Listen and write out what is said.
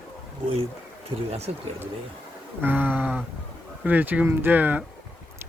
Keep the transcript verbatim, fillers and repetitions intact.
뭐 들어가서 왜 그래요? 아, 그래 지금 이제.